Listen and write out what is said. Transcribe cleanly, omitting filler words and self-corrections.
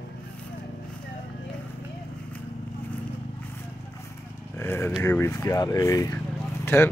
And here we've got a tent.